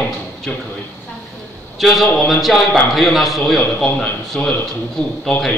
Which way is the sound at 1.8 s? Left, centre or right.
Centre.